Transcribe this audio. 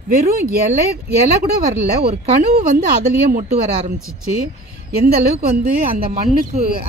வெறும் இலை கூட வரல, ஒரு கணுவு வந்து அதுலேயே மொட்டு வர ஆரம்பிச்சிச்சு. எந்த அளவுக்கு வந்து அந்த மண்ணுக்கு